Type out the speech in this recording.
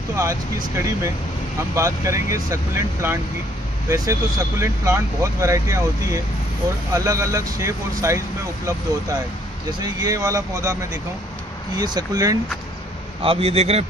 तो आज की इस कड़ी में हम बात करेंगे सकुलेंट प्लांट की। वैसे तो सकुलेंट प्लांट बहुत वैरायटियाँ होती है और अलग अलग शेप और साइज़ में उपलब्ध होता है। जैसे ये वाला पौधा मैं दिखाऊं कि ये सकुलेंट आप ये देख रहे हैं।